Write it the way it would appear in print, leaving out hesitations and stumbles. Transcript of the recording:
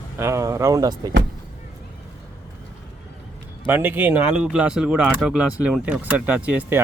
Round వస్తాయి. బండికి నాలుగు గ్లాసులు కూడా ఆటో గ్లాసులే ఉంటాయి. ఒకసారి టచ్ చేస్తే.